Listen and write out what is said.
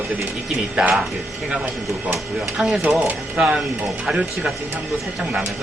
것들이 있긴 있다 이렇게 생각하시면 좋을 것 같고요. 향에서 약간 발효치 같은 향도 살짝 나면서.